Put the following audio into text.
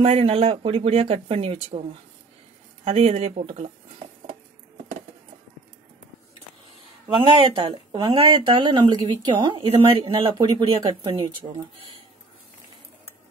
மாதிரி நல்லா பொடி பொடியாக கட் பண்ணி வச்சுக்கோங்க. அதையும் இதிலே போட்டுக்கலாம். வெங்காயத்தாள் நம்மளுக்கு விற்கும். இது மாதிரி நல்லா பொடி பொடியாக கட் பண்ணி வச்சுக்கோங்க.